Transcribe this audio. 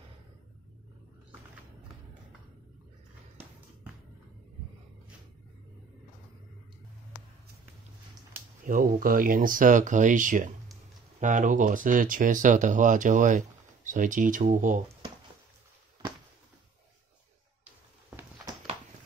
有5个颜色可以选，那如果是缺色的话，就会随机出货。